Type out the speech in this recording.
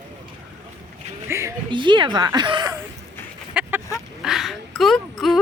Єва. Ку-ку.